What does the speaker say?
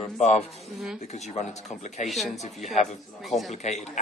Above, because you run into complications if you have a complicated.